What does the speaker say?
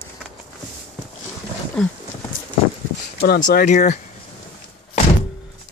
Put on side here.